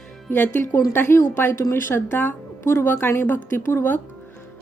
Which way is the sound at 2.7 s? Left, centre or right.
Left.